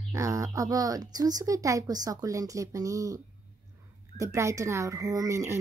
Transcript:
अब जुनसुकै टाइपको सकुलेन्टले पनि they brighten our home in.